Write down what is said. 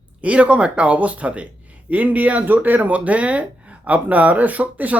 এইরকম একটা অবস্থাতে ইন্ডিয়া জোটের মধ্যে আপনার শক্তিশালী।